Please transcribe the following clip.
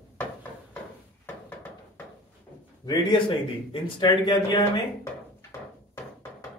Radius नहीं दी, instead क्या दिया है हमें?